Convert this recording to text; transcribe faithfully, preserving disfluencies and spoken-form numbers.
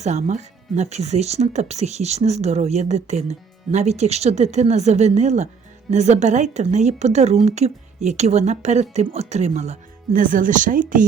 Замах на фізичне та психічне здоров'я дитини. Навіть якщо дитина завинила, не забирайте в неї подарунків, які вона перед тим отримала. Не залишайте.